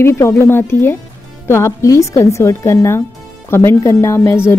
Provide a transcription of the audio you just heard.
भी प्रॉब्लम आती है तो आप प्लीज़ कंसर्ट करना, कमेंट करना, मैं ज़रूर।